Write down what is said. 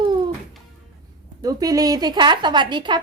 ดูพี่ลีสิคะ สวัสดีค่ะ